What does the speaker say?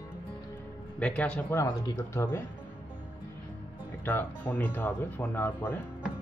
ব্যাকে আসার পরে আমাদের কী করতে হবে, একটা ফোন নিতে হবে। ফোন নেওয়ার পরে